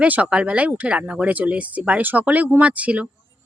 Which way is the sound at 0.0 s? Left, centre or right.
Centre.